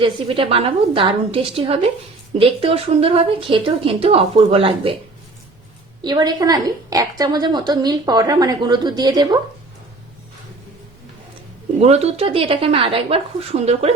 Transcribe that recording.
রেসিপিটা বানাবো, দারুণ টেস্টি হবে, দেখতেও সুন্দর হবে, খেতেও কিন্তু অপূর্ব লাগবে। এবার এখানে আমি 1 চামচের মতো মিল্ক পাউডার মানে গুঁড়ো দুধ দিয়ে দেবো। গুঁড়ো দুধটা দিয়ে এটাকে আমি আর একবার খুব সুন্দর করে